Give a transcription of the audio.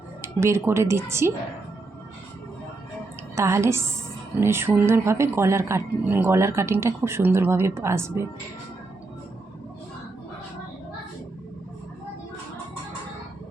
বের করে দিচ্ছি, তাহলে সুন্দরভাবে গলার কাটিংটা খুব সুন্দরভাবে আসবে।